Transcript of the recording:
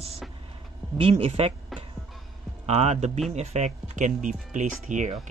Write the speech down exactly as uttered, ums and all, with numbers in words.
Beam effect. Ah, the beam effect can be placed here. Okay.